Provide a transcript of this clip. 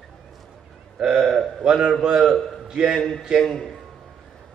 Venerable Jian Cheng.